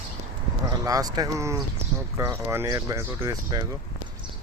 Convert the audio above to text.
Last time ఒక 1 year back, 2 years back.